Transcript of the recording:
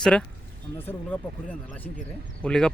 Sir? ನಮ್ಮ ಹೆಸರು ಹುಲಗಪ್ಪ ಕುರಿ ಅಂತ, ಲಾಸಿಂಕೇರಿ. ಹುಲಿಗಪ್ಪ.